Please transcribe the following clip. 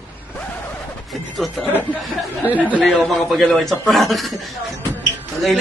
Ito tuloy ako makapagalaw. It's a prank.